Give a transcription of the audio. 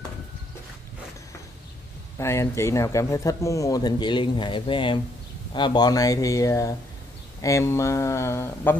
Đây, anh chị nào cảm thấy thích muốn mua thì anh chị liên hệ với em. Bò này thì em bấm.